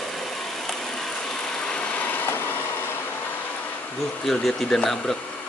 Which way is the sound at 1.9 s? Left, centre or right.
Left.